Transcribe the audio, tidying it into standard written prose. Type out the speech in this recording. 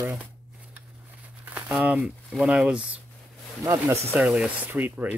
When I was not necessarily a street racer.